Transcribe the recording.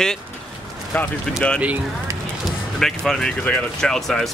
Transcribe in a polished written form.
Hit. Coffee's been done. Bing. They're making fun of me because I got a child size.